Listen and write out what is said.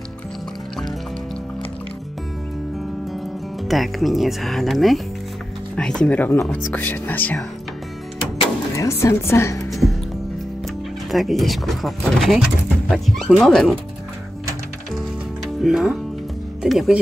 Tak, my nezháľame a ideme rovno odskúšať našeho nového samca. Tak ideš ku chlapovi, hej? Poď ku novému. No, teda budeš.